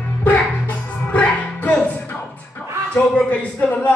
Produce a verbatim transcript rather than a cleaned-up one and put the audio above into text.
Goat. Joburg, are you still alive?